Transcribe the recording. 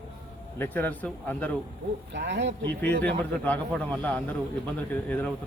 Lecturers అందరూ ఈ fee reimbursement రాకపోవడం వల్ల అందరూ ఇబ్బందులకు ఎదురవుతున్నారు.